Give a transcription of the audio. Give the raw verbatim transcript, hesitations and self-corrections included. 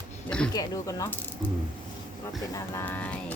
เดี๋ยวมาแกะดูกันเนาะ อืม ว่าเป็นอะไร